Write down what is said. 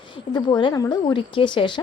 ഇതുപോലെ നമ്മൾ ഉരുക്കിയ ശേഷം.